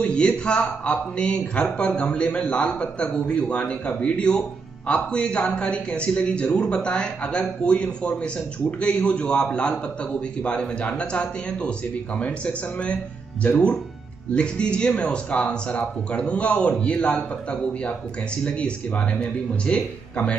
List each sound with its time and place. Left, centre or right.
0.0 s speech: centre